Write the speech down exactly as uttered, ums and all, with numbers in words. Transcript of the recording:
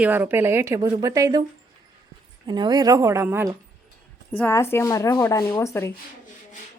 વારો પહેલાં હેઠે બધું બતાવી દઉં અને હવે રહોડામાં હાલો. જો આ છે અમારા રહોડાની ઓસરી.